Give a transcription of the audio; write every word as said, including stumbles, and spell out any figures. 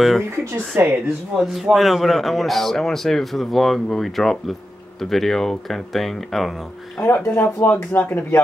You could just say it. This, this vlog I know, but I, I want to I want to save it for the vlog where we drop the the video kind of thing. I don't know. I don't. That vlog's not going to be out.